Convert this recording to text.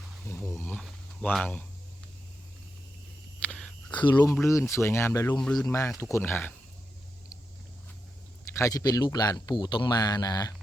โอ้โห วาง คือร่มรื่นสวยงามและร่มรื่นมากทุกคนค่ะ ใครที่เป็นลูกหลานปู่ต้องมานะ